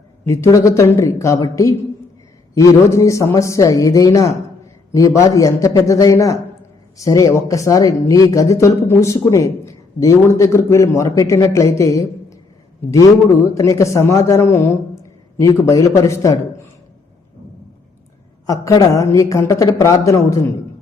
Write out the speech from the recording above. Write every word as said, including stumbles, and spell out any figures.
నిత్యుడగు తండ్రి. కాబట్టి ఈరోజు నీ సమస్య ఏదైనా, నీ బాధ ఎంత పెద్దదైనా సరే, ఒక్కసారి నీ గది తలుపు మూసుకుని దేవుని దగ్గరకు వెళ్ళి మొరపెట్టినట్లయితే దేవుడు తన యొక్క సమాధానము నీకు బయలుపరుస్తాడు. అక్కడ నీ కంటతడి ప్రార్థన అవుతుంది.